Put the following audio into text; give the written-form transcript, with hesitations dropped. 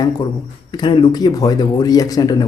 করবো, এখানে লুকিয়ে ভয় দেবো, ওর রিয়াকশানটা নেবো।